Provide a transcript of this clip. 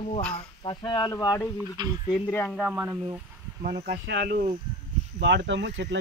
కషాయాలు వాడి వీటికి సేంద్రియంగా మన కషాయాలు వాడతాము చెట్ల.